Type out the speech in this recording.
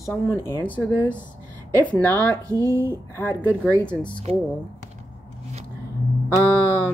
Someone answer this? If not, he had good grades in school.